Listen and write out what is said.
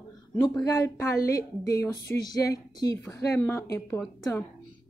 Nou pral pale de yon sijè ki vrèman enpòtan.